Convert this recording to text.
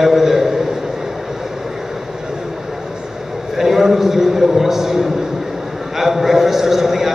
Over there. If anyone who's looking who wants to have breakfast or something.